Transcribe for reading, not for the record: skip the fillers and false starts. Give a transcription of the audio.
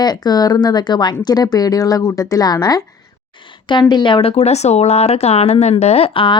കയറുന്നതൊക്കെ ഭയങ്കര പേടിയുള്ള കൂട്ടത്തിലാണ്. കണ്ടില്ലേ, അവിടെ കൂടെ സോളാറ് കാണുന്നുണ്ട്. ആ.